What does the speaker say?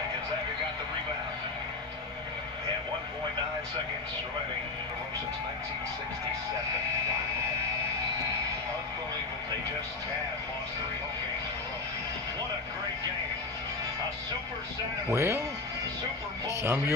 Gonzaga got the rebound. And 1.9 seconds remaining. In a row since 1967. Wow. Unbelievable. They just have lost 3 home games in a row. What a great game. A super Saturday. Well, Super Bowl. Some